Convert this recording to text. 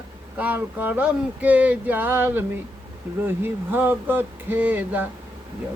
काल करम के जाल में রহি ভগত খেদা।